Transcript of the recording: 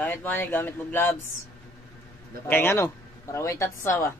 Gamit mo ani, gamit mo gloves. Kay ngano? Para way tatsa ba.